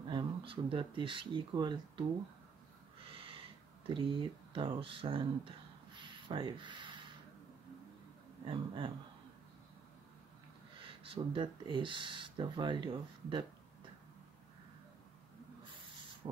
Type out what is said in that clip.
So that is equal to 3005 mm. So that is the value of depth.